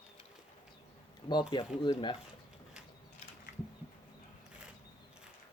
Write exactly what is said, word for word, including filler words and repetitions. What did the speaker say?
บ่เปรียบผู้อื่นแหม